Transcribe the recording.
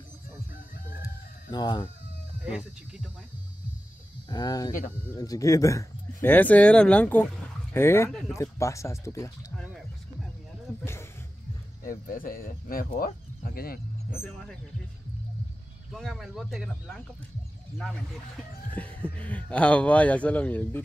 No va. Ese chiquito fue. Ah, chiquito. El chiquito. Ese era el blanco. ¿Eh? ¿Qué te pasa, estúpida? Ay, me pues una mierda, pero. El pez, mejor. Aquí sí. No hace más ejercicio. Póngame el bote blanco, pues. No, mentira. Ah, vaya, solo mierdita.